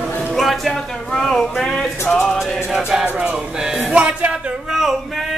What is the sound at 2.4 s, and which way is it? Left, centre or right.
Music, centre.